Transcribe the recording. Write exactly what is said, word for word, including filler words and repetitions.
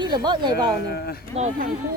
หรือบ่เอ่ยเบาเนี่ยเบาทางผู้.